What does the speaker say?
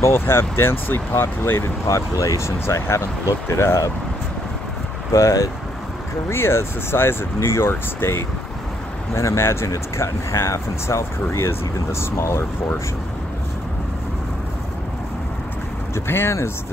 Both have densely populated populations. I haven't looked it up, but Korea is the size of New York State. And then imagine it's cut in half, and South Korea is even the smaller portion. Japan is the